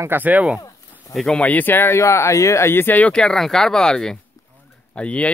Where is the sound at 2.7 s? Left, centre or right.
Left.